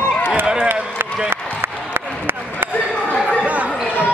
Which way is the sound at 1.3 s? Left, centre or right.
Right.